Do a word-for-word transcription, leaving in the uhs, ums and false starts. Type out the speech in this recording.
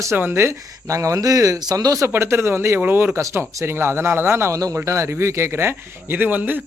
வந்து நாங்கள் வந்து சந்தோஷப்படுத்துறது வந்து எவ்வளவோ ஒரு கஷ்டம், சரிங்களா? அதனால தான் நான் வந்து உங்கள்கிட்ட நான் ரிவ்யூ கேட்குறேன். இது வந்து.